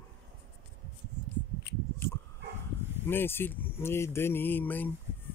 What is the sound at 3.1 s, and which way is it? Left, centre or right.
Speech, centre.